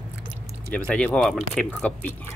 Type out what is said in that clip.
อย่าไปใส่เยอะเพราะว่ามันเค็มกับกะปิ